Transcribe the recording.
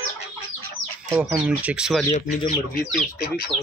और हम चिक्स वाली अपनी जो मुर्गी थी उसको भी खोल।